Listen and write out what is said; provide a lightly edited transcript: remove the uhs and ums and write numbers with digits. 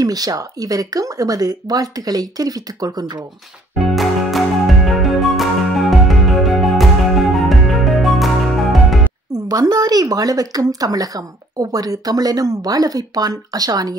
மிஷா இவருக்கும் எமது வாழ்த்துக்களை தெரிவித்துக் கொள்கின்றோம். வந்தாரை வாழ வைக்கும் தமிழகம், ஒவ்வொரு தமிழனும் வாழ வைப்பான் அஷானி.